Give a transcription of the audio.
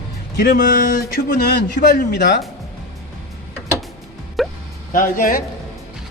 기름은 큐브는 휘발유입니다. 자, 이제.